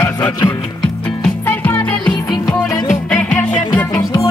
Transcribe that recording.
Sein Vater lief in Polen, der Herrscher der Mongolen.